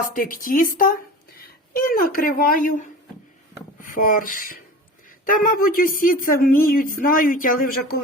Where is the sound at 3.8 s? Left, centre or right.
Left.